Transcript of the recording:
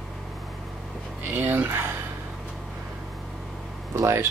And the last